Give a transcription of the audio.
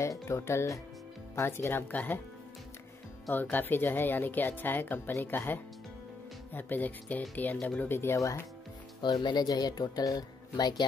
Total 5 ग्राम का है और काफ़ी जो है यानी कि अच्छा है, कंपनी का है। यहाँ पे देख सकते हैं TNW भी दिया हुआ है। और मैंने जो है टोटल बाय किया।